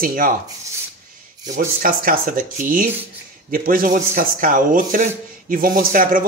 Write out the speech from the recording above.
Assim, ó. Eu vou descascar essa daqui, depois eu vou descascar a outra e vou mostrar pra